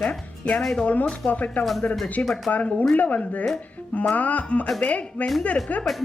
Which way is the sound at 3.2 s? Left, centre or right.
Left.